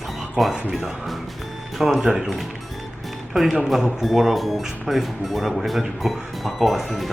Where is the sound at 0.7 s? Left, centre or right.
Centre.